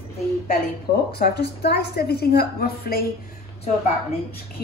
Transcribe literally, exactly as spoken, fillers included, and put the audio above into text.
The belly pork. So I've just diced everything up roughly to about an inch cube.